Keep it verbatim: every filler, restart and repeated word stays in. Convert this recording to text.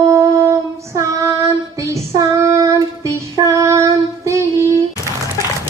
Om Shanti Shanti Shanti.